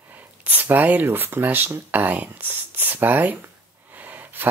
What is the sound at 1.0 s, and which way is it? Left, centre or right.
Speech, right.